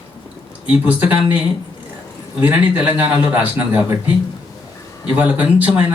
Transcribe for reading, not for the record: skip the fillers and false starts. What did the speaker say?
ఈ పుస్తకాన్ని వినని తెలంగాణలో రాసినాను కాబట్టి ఇవాళ కొంచెమైనా.